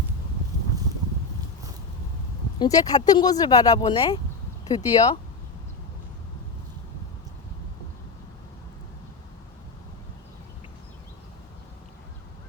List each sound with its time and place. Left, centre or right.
2.6 s speech: centre